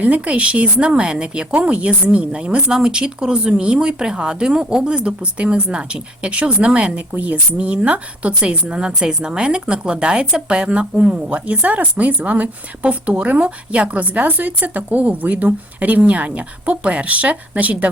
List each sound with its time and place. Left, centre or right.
0.0 s speech: right